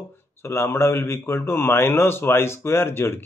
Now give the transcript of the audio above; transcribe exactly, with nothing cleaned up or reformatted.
So lambda will be equal to minus y square z.